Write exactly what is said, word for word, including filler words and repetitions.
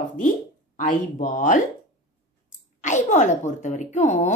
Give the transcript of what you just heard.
Of the eyeball. ஐபாலை பொறுத்த வரைக்கும்.